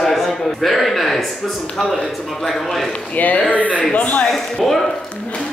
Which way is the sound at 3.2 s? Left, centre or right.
Left.